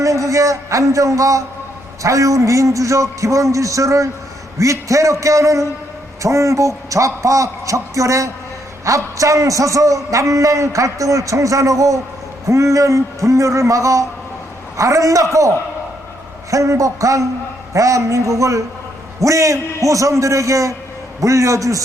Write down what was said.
대한민국의 안정과 자유민주적 기본 질서를 위태롭게 하는 종북 좌파 척결에 앞장서서 남남 갈등을 청산하고 국면 분열을 막아 아름답고 행복한 대한민국을 우리 후손들에게 물려줄.